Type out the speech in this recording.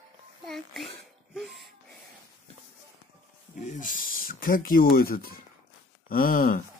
Да. Как его этот? А.